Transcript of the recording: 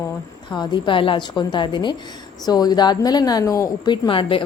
ದೀಪ ಎಲ್ಲ ಹಚ್ಕೊತಾ ಇದ್ದೀನಿ. ಸೊ ಇದಾದಮೇಲೆ ನಾನು ಉಪ್ಪಿಟ್ಟು.